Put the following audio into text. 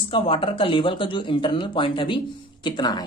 इसका वाटर का लेवल का जो इंटरनल पॉइंट है अभी कितना है।